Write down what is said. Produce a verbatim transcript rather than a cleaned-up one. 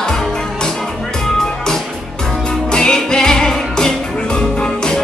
Lay back and groove.